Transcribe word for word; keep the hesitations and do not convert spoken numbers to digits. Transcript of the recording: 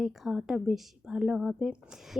খাওয়াটা বেশি ভালো হবে।